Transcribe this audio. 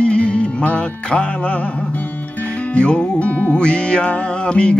今から宵闇。